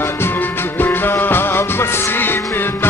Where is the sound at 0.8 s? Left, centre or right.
Left.